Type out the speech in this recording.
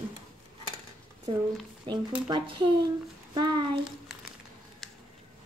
So thanks for watching. Bye.